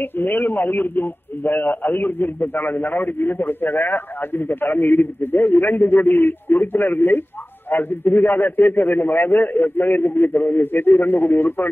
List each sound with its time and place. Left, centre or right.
0.0 s speech: left